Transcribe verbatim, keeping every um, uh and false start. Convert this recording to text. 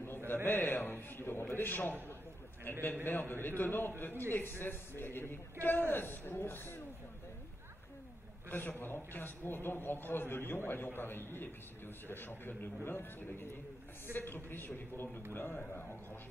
Nom de la mère, une fille de Robert Deschamps, elle-même mère de l'étonnante In Excess, qui a gagné quinze courses, très surprenante, quinze courses, dont le Grand Cross de Lyon, à Lyon-Paris, et puis c'était aussi la championne de Moulins, puisqu'elle a gagné à sept reprises sur l'hippodrome de Moulins. Elle a engrangé.